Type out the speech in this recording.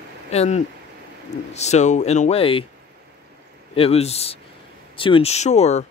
And so, in a way, it was to ensure